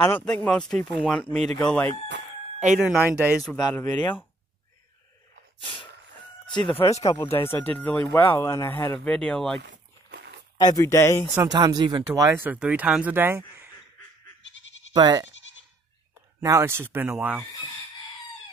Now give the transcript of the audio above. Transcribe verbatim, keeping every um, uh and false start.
I don't think most people want me to go like eight or nine days without a video. See, the first couple days I did really well, and I had a video like every day, sometimes even twice or three times a day. But now it's just been a while.